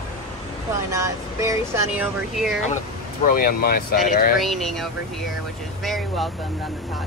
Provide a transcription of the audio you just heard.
Probably not. It's very sunny over here. I'm going to throw you on my side, And it's raining over here, which is very welcomed on this hot